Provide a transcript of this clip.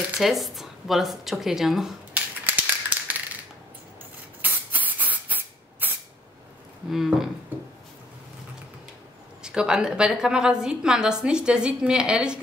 Test. Boah, das ist çok heyecanlı. Ich glaube, bei der Kamera sieht man das nicht. Der sieht mir ehrlich